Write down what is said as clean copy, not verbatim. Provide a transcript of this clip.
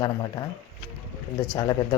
అనమాట. చాలా పెద్ద.